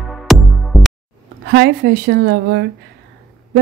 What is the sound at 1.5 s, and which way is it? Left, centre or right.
A woman's voice, right.